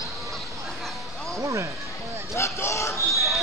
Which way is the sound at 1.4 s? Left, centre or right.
Right.